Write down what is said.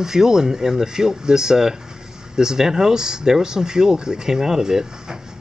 Fuel in the fuel, this vent hose, there was some fuel that came out of it.